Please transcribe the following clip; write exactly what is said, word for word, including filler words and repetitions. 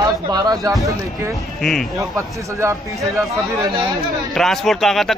बारह हजार से लेके हम्म और पच्चीस हजार, तीस हजार सभी रेंज में मिल जाएंगे। ट्रांसपोर्ट कहाँ कहाँ तक?